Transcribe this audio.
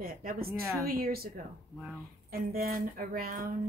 That was 2 years ago. Wow. And then around